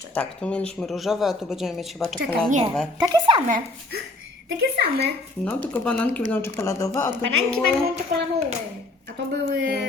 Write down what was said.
Tak, tu mieliśmy różowe, a tu będziemy mieć chyba Czekaj, nie. czekoladowe. Takie same. Takie same. No, tylko bananki będą czekoladowe, a tu były Bananki będą czekoladowe. A to były.